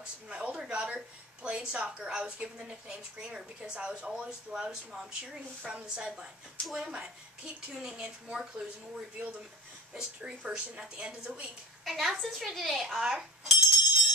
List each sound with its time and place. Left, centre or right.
0.0 s a sound: right
0.6 s a woman's voice: right
11.8 s a woman's voice: centre
12.9 s bicycle bell: centre